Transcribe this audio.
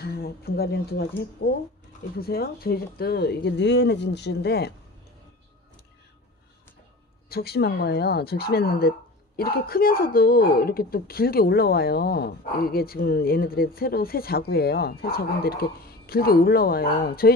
분갈이는 두 가지 했고, 이 보세요. 저희 집도 이게 뉴에너진주인데 적심한 거예요. 적심했는데 이렇게 크면서도 이렇게 또 길게 올라와요. 이게 지금 얘네들의 새로 새 자구예요. 새 자구인데 이렇게 길게 올라와요. 저희